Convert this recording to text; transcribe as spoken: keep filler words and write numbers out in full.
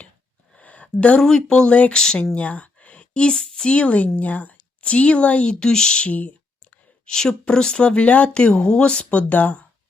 Даруй полегшення і зцілення тіла й душі, щоб прославляти Господа.